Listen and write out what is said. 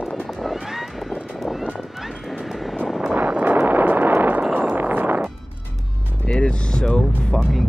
It is so fucking